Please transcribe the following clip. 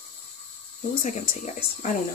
What was I going to tell you guys? I don't know.